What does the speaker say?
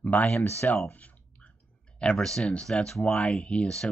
by himself ever since. That's why he is so